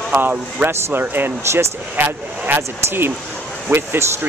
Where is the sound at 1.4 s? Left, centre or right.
Right.